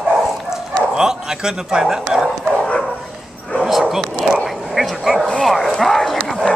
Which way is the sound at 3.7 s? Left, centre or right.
Centre.